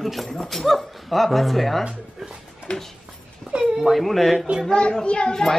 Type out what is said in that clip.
A, bacuje, a? Majmune.